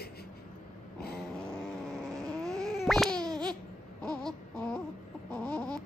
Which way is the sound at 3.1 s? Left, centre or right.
Centre.